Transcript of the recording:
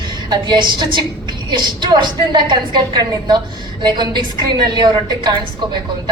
ಅದ್ ಎಷ್ಟು ವರ್ಷದಿಂದ ಕನ್ಸ್ ಕಟ್ಕೊಂಡಿದ್ನೋ, ಲೈಕ್ ಒಂದ್ ಬಿಗ್ ಸ್ಕ್ರೀನ್ ಅಲ್ಲಿ ಅವ್ರೊಟ್ಟಿಗೆ ಕಾಣಿಸ್ಕೋಬೇಕು ಅಂತ.